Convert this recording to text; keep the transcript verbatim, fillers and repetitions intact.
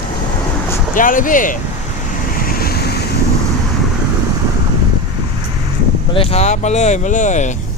ยาวเลยพี่ มาเลยครับ มาเลย มาเลย